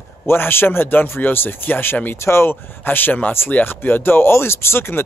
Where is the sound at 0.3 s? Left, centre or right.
Left.